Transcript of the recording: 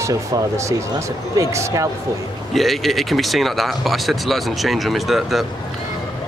So far this season, that's a big scalp for you. Yeah, it can be seen like that, but I said to lads in the change room is that